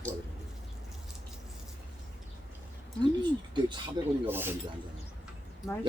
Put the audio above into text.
하더라고. 그때 400원인가 받았는데 한 장에. 맛있어.